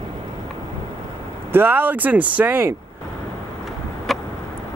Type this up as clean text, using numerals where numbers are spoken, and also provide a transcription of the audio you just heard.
That looks insane.